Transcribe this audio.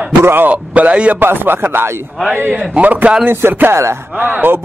Burco balaayiya baas baa ka dhacay. Markaa nin sarkaal ah oo.